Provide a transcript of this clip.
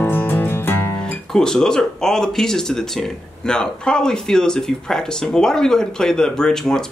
Cool, so those are all the pieces to the tune. Now, it probably feels, if you've practiced them, well, why don't we go ahead and play the bridge once.